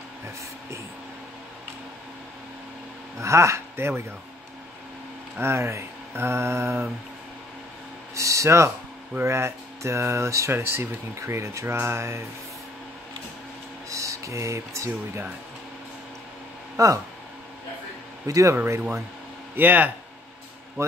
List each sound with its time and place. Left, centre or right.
3.2 s speech: right
5.4 s mantra: right
8.1 s speech: right
9.2 s mantra: right
13.8 s music: right
16.7 s speech: right
18.2 s speech: right
19.5 s speech: right